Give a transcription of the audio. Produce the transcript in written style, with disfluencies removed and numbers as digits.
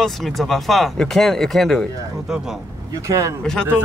Posso me desabafar? You can do it. Então tá bom. You can. Eu já tô.